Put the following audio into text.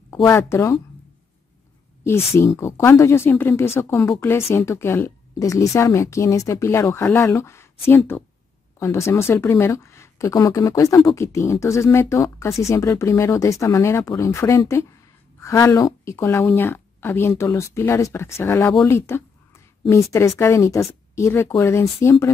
4 y 5. Cuando yo siempre empiezo con bucle, siento que al deslizarme aquí en este pilar o jalarlo, siento cuando hacemos el primero que como que me cuesta un poquitín. Entonces meto casi siempre el primero de esta manera por enfrente, jalo y con la uña aviento los pilares para que se haga la bolita, mis tres cadenitas. Y recuerden siempre